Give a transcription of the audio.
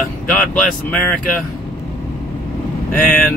God bless America. And